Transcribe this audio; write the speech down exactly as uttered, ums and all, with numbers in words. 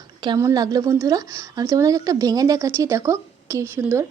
কেমন লাগলো বন্ধুরা? আমি তোমাদেরকে একটা ভেঙে দেখাচ্ছি, দেখো কি সুন্দর।